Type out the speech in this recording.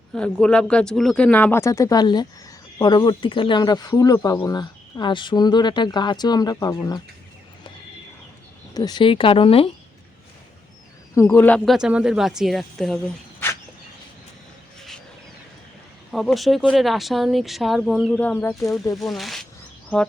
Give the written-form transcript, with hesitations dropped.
আর গোলাপ গাছগুলোকে না বাঁচাতে পারলে পরবর্তীকালে আমরা ফুলও পাবো না, আর সুন্দর একটা গাছও আমরা পাবো না। তো সেই কারণেই গোলাপ গাছ আমাদের বাঁচিয়ে রাখতে হবে। অবশ্যই করে রাসায়নিক সার বন্ধুরা আমরা কেউ দেব না।